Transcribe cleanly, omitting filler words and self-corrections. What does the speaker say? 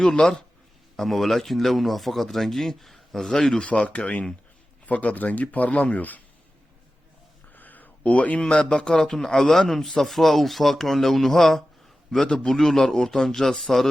Buluyorlar ama velakin levnuha, fakat rengi gayru faki'in, fakat rengi parlamıyor. Ve imma bakaratun avanun safra'u faki'un levnuha, ve de buluyorlar ortanca sarı.